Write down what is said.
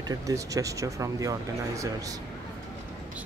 This gesture from the organizers.